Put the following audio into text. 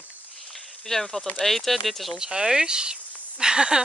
Nu zijn we wat aan het eten. Dit is ons huis.